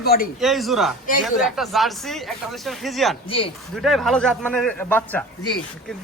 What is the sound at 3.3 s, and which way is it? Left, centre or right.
Speech, centre.